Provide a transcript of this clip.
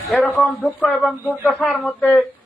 এরকম দুঃখ এবং দুর্দশার মধ্যে।